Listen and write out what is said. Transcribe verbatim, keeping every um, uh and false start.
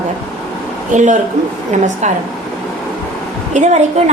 எல்லோருக்கும் நமஸ்காரம். இது வரைக்கும்.